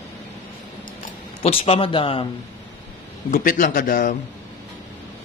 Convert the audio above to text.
Puts pa, madam. Gupit lang ka, dam.